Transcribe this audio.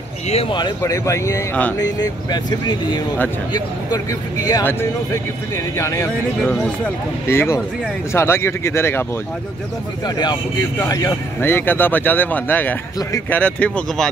ये हमारे बड़े भाई हैं। हमने इन्हें पैसे भी नहीं लिए उन्होंने। ये कबूतर गिफ्ट किया, हमने इन्हों से गिफ्ट लेने जाने हैं। नहीं, मोस्ट welcome. ठीक हो। ਸਾਡਾ ਗਿਫਟ ਕਿੱਧਰ ਹੈਗਾ ਬੋਝ? ਆ ਜਾਓ ਜਦੋਂ ਮਰਜ਼ੀ। ਤੁਹਾਡੇ ਆਪ ਗਿਫਟ ਆ ਜਾ। ਨਹੀਂ, ਇੱਕ ਅੱਧਾ ਬੱਚਾ ਤੇ ਬਣਦਾ ਹੈਗਾ। ਲੋਕੀ ਕਹਿ ਰਹੇ ਇੱਥੇ ਹੀ ਭੁੱਖ।